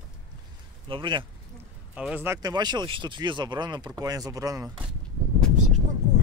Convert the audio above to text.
Доброго дня. А ви знак не бачили, що тут в'їзд заборонено, паркування заборонено? Всі ж паркують.